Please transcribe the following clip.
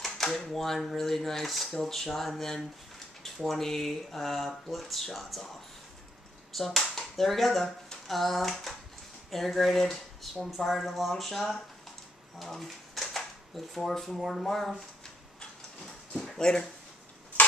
Get one really nice skilled shot and then 20 blitz shots off. So there we go though. Integrated Swarmfire into Longshot. Look forward for more tomorrow. Later.